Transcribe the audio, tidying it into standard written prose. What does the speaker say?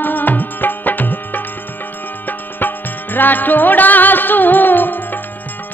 राठौड़ा सू।